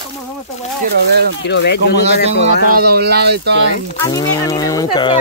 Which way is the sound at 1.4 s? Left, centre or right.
Left.